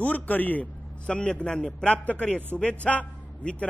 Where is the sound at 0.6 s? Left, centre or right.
Centre.